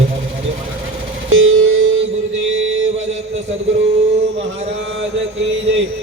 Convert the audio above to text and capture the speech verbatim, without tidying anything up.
गुरुदेव दत्त सद्गुरु महाराज की जय.